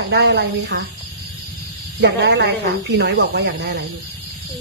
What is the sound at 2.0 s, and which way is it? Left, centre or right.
Speech, right.